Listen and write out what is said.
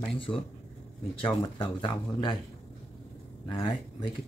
Bánh xuống, mình cho một tàu rau hướng đây. Đấy, mấy cái.